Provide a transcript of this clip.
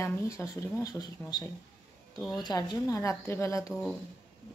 আমি, শাশুড়ি মা, শ্বশুরমশাই, তো চারজন। আর রাত্রেবেলা তো।